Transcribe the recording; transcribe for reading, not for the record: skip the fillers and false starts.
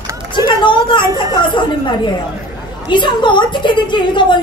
제가 너무 안타까워서 하는 말이에요. 이 선거 어떻게든지 읽어볼.